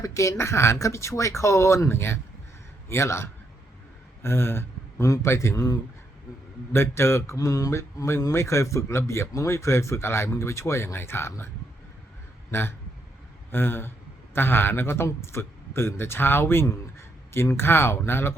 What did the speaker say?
ไปเกณฑ์ทหารเข้าไปช่วยคนอย่างเงี้ย เงี้ยเหรอ เออ มึงไปถึง เดินเจอมึงไม่เคยฝึกระเบียบ มึงไม่เคยฝึกอะไร มึงจะไปช่วยยังไงถามหน่อย นะ เออ ทหารนะก็ต้องฝึกตื่นแต่เช้าวิ่งกินข้าวนะแล้วก็